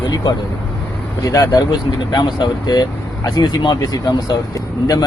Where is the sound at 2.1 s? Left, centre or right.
Left.